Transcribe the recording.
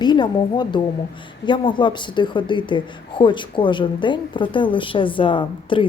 Біля мого дому. Я могла б сюди ходити хоч кожен день, проте лише за 3.